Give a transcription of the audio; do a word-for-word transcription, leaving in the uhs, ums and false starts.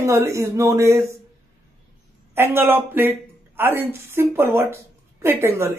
Angle is known as angle of plate, or in simple words, plate angle.